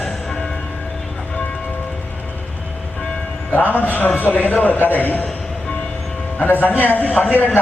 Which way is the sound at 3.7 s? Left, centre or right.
Left.